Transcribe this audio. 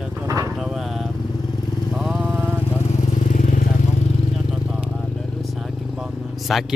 Xã.